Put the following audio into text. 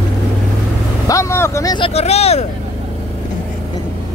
Vamos, comienza a correr.